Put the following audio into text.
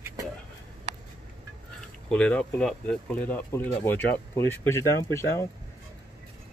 Yeah. Pull it up, pull up, pull it up, pull it up, or drop, push it down, push down.